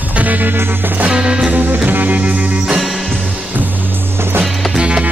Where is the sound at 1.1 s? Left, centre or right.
Centre.